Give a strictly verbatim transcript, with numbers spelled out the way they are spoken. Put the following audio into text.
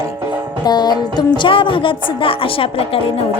तर तुमच्या भागात सुद्धा अशा प्रकारे नवरी.